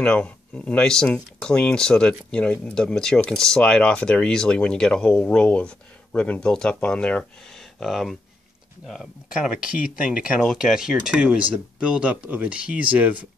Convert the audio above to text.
Nice and clean so that the material can slide off of there easily when you get a whole roll of ribbon built up on there. Kind of a key thing to kind of look at here too is the buildup of adhesive.